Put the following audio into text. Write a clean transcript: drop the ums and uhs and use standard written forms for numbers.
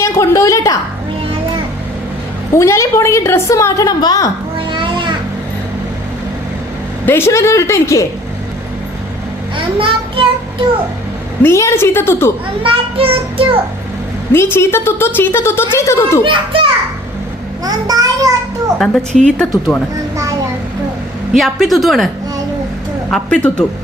ഞാൻ കൊണ്ടുപോയില്ലട്ടാ. ഊഞ്ഞാലി പോണെങ്കിൽ ഡ്രസ്സ് മാറ്റണം, വാ. ദേഷ്യം വരുന്നിട്ട് എനിക്ക്. നീയാണ് ചീത്ത തുത്തു. നീ ചീത്ത തുത്തു, ചീത്ത തുത്തു, ചീത്ത തുത്തു. എന്താ ചീത്ത തുത്തുവാണ്? ഈ അപ്പി തുത്തുവാണ്, അപ്പി തുത്തു.